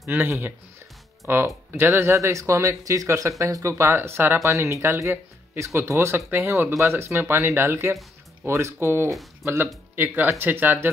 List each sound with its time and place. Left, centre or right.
0.1 s speech: right
4.4 s speech: right
5.6 s speech: right
9.9 s speech: right